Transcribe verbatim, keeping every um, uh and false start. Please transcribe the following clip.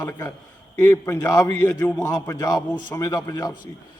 مالک ہے۔ ایہہ پنجاب ہی ہے جو مہا پنجاب اس سمیں دا پنجاب سی۔